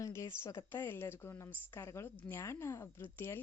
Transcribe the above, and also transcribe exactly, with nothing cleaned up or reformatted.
ಗೆ ಸ್ವಾಗತ. ಎಲ್ಲರಿಗೂ ನಮಸ್ಕಾರಗಳು. ಜ್ಞಾನ ಅಭಿವೃದ್ಧಿಯಲ್ಲಿ.